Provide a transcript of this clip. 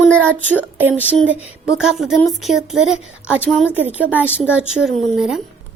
Bunları açıyorum. Şimdi bu katladığımız kağıtları açmamız gerekiyor. Ben şimdi açıyorum bunları.